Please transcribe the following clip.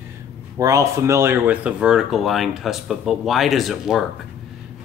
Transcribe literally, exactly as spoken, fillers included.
We're all familiar with the vertical line test, but, but why does it work?